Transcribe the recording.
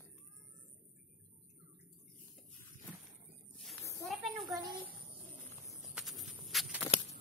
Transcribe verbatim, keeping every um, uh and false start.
Jare penunggoni.